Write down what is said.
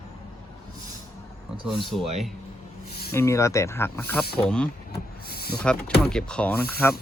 คอนโซลสวย ไม่มีรอยแตกหักนะครับผม ดูครับช่องเก็บของนะครับ